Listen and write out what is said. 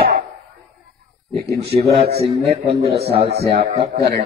लेकिन शिवराज सिंह ने 15 साल से आपका करंट।